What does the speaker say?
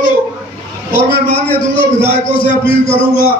और मैं माननीय दोनों विधायकों से अपील करूंगा।